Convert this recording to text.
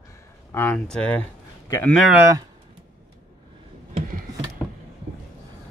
And get a mirror.